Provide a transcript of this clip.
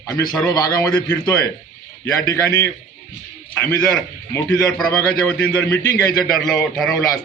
आम्ही सर्व भागामध्ये फिरतोय. या ठिकाणी आम्ही जर मोठी जर प्रभागाच्या वतीने जर मिटिंग घ्यायचं ठरवलं.